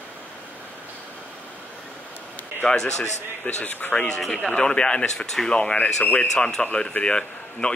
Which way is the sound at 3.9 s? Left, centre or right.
Left.